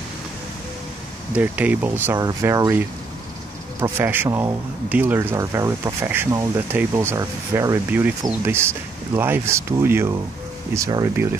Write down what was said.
Their tables are very professional, dealers are very professional, the tables are very beautiful. This live studio is very beautiful.